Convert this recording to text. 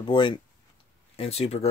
Boy and Supergirl.